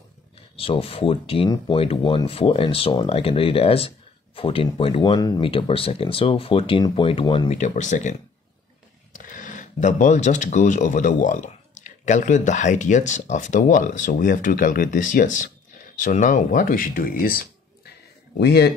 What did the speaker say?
So 14.14 and so on. I can read it as 14.1 meter per second. So 14.1 meter per second. The ball just goes over the wall. Calculate the height h of the wall. So we have to calculate this h. So now what we should do is, we